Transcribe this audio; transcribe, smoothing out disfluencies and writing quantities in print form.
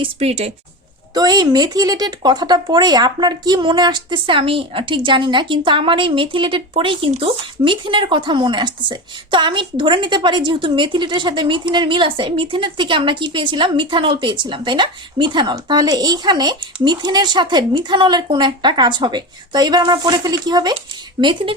স্পিরিটে। তো এই মেথিলেটেড কথাটা পড়ে আপনার কি মনে আসতেছে আমি ঠিক জানি না, কিন্তু আমার এই মেথিলেটেড পড়েই কিন্তু মিথেনের কথা মনে আসতেছে। তো আমি ধরে নিতে পারি যেহেতু মেথিলেটের সাথে মিথেনের মিল আছে, মিথেনের থেকে আমরা কি পেয়েছিলাম? মিথানল পেয়েছিলাম, তাই না? মিথানল। তাহলে এইখানে মিথেনের সাথে মিথানলের কোনো একটা কাজ হবে। তো এবার আমরা পড়ে ফেলি কি হবে। মেথিলেটেড।